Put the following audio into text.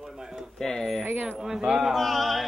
Okay. Are you gonna? Bye.